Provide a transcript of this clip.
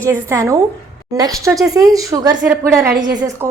చేసేసాను. నెక్స్ట్ వచ్చేసి sugar syrup కూడా రెడీ చేసేసుకో.